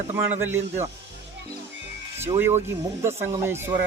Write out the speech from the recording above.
ಶತಮಾನದಲ್ಲಿಂದ ಶಿವಯೋಗಿ ಮುಗ್ಧ ಸಂಗಮೇಶ್ವರ.